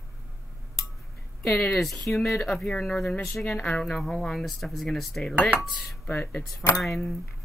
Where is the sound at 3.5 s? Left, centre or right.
Centre.